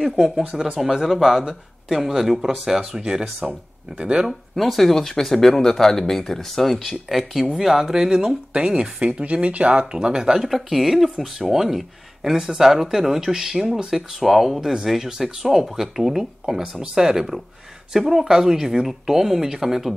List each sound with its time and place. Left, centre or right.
0.0 s speech: centre
0.7 s speech: centre
3.0 s speech: centre
4.3 s speech: centre
14.6 s speech: centre